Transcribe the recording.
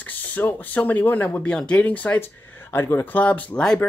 So many women. I would be on dating sites. I'd go to clubs, libraries.